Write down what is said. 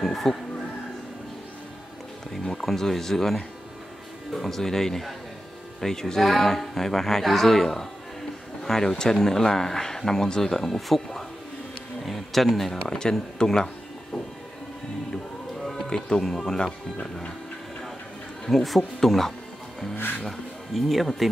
Ngũ phúc. Đây, một con dơi ở giữa này, con dơi đây này, đây chú dơi nữa này. Đấy, và hai chú dơi ở hai đầu chân nữa là năm con dơi gọi là ngũ phúc. Đấy, chân này là gọi chân tùng lộc. Đấy, đủ cây tùng và con lộc gọi là ngũ phúc tùng lộc. Đấy, là ý nghĩa và tên.